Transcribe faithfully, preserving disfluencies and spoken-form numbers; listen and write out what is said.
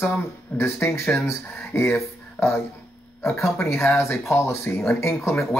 Some distinctions if uh, a company has a policy, an inclement